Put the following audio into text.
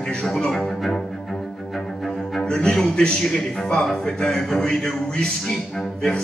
Des journaux. Le nylon déchiré des femmes fait un bruit de whisky.